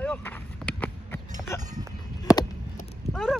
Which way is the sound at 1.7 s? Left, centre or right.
Centre.